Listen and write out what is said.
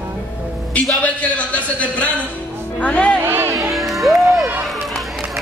Y va a haber que levantarse temprano. Amén.